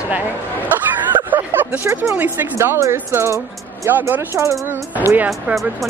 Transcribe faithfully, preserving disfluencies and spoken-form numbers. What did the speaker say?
Today. The shirts were only six dollars, so y'all go to Charlotte Russe. We have Forever twenty-one.